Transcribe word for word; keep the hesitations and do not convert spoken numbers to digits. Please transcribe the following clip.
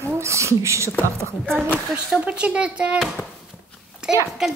Snoesjes op de achtergrond. Kan die verstoppertje net... Uh, Ja.